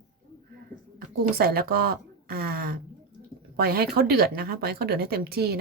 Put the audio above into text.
กุ้งใส่แล้วก็ ปล่อยให้เขาเดือดนะคะ ปล่อยให้เขาเดือดให้เต็มที่